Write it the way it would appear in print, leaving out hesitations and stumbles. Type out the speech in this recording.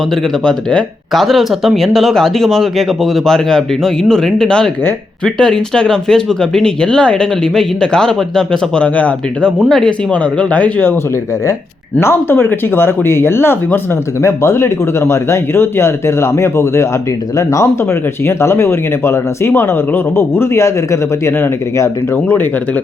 வந்திருக்கிறத பார்த்துட்டு கதறல் சத்தம் எந்த அளவுக்கு அதிகமாக கேட்க போகுது பாருங்க அப்படின்னு இன்னும் 2 நாளுக்கு ட்விட்டர், இன்ஸ்டாகிராம், ஃபேஸ்புக் அப்படின்னு எல்லா இடங்கள்லையுமே இந்த காரை பற்றி தான் பேச போறாங்க அப்படின்றத முன்னாடியே சீமான் அவர்கள் நகைச்சுவையாகவும் சொல்லியிருக்காரு. நாம் தமிழ் கட்சிக்கு வரக்கூடிய எல்லா விமர்சனத்துக்குமே பதிலடி கொடுக்குற மாதிரி தான் 26 தேர்தல் அமைய போகுது அப்படின்றதுல நாம் தமிழ் கட்சியும் தலைமை ஒருங்கிணைப்பாளர் சீமான் அவர்களும் ரொம்ப உறுதியாக இருக்கிறத பற்றி என்ன நினைக்கிறீங்க அப்படின்ற உங்களுடைய கருத்துக்களை.